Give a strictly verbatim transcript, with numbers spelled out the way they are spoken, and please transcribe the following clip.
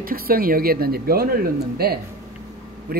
특성이 여기에다 이제 면을 넣는데, 우리.